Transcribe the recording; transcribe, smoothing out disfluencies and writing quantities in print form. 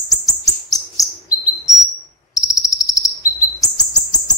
(no speech)